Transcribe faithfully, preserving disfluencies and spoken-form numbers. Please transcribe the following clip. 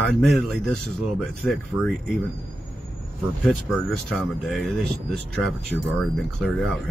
Admittedly, this is a little bit thick for even for Pittsburgh this time of day. This, this traffic should have already been cleared out.